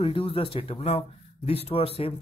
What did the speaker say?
Reduce the state table. Now these two are same.